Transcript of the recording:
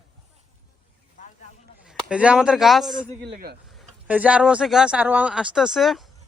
এই যে আমাদের গাছ, এই যে আরো আছে গাছ, আরো আসতেছে।